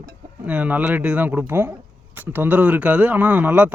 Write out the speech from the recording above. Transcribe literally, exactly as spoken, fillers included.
நல்ல ரேட்டுக்கு தான் கொடுப்போம். தொந்தரவு இருக்காது. ஆனால் நல்லா.